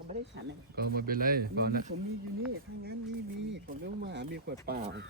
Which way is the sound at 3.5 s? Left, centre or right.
Right.